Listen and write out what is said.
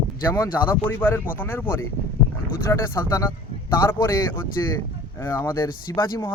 যেমন যাদব পরিবারের পতনের পরে গুজরাটের সালতানাত, তারপরে হচ্ছে আমাদের শিবাজি।